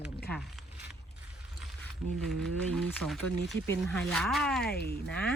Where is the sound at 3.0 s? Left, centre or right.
Right.